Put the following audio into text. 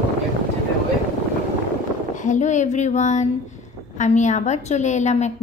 Hello everyone, আমি আবার চলে এলাম এক।